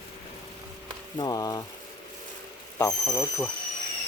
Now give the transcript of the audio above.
Noj taum hauv zaub tsuag.